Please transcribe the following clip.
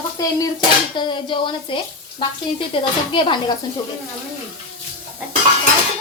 फक्त हे मिरच्या इथं जेवणच आहे, बाकी ते सगळे भांडे घासून ठेवले.